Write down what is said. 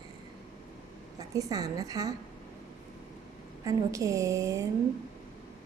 หลักที่ 3 นะคะ พันหัวเข็ม